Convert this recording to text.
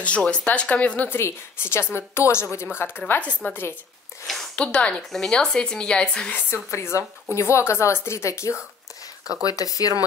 Joy с тачками внутри. Сейчас мы тоже будем их открывать и смотреть. Тут Даник наменялся этими яйцами с сюрпризом. У него оказалось три таких какой-то фирмы.